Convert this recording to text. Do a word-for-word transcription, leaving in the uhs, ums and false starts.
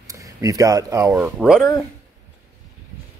We've got our rudder.